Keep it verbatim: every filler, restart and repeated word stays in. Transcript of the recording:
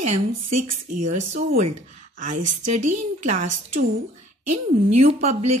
Am six years old. I study in class two in New Public.